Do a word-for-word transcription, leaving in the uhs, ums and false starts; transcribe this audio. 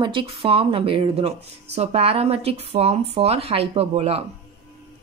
Parametric form நம்ம எழுதணும். So parametric form for hyperbola.